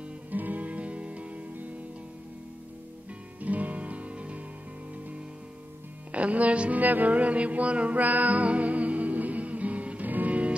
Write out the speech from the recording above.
And there's never anyone around.